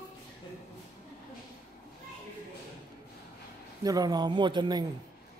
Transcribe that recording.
Nyob rau no muaj cov neeg.